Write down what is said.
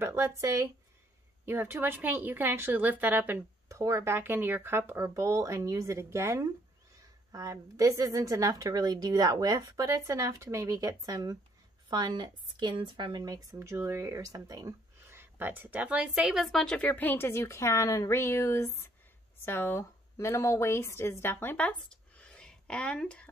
But let's say you have too much paint, you can actually lift that up and pour it back into your cup or bowl and use it again. This isn't enough to really do that with, but it's enough to maybe get some fun skins from and make some jewelry or something. But definitely save as much of your paint as you can and reuse. So minimal waste is definitely best. And